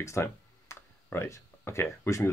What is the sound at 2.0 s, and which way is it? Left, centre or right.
Speech, left.